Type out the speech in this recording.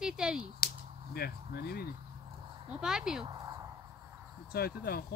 تری. بیا، منی بینی. بابا بیو. چای تو دا.